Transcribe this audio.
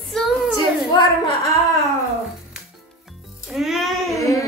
Ce formă au!